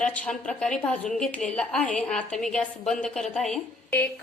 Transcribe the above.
छान प्रकारे भाजून घेतलेला आहे. आता मी गॅस बंद करत आहे. एक.